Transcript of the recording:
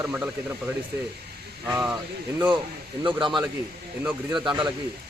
మండల కేంద్రం ప్రకటిస్తే ఎన్నో ఎన్నో గ్రామాలకి, ఎన్నో గిరిజన తాండాలకి.